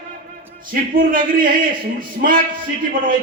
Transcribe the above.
शिरपूर नगरी हे smart city बनवायची.